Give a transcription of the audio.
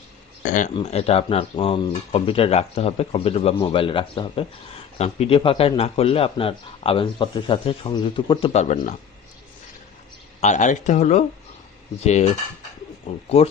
এটা আপনার কম্পিউটারে রাখতে হবে, কম্পিউটার বা মোবাইলে রাখতে হবে, কারণ পিডিএফ আকারে না করলে আপনার আবেদনপত্রের সাথে সংযুক্ত করতে পারবেন না। আর আরেকটা হলো যে কোর্স।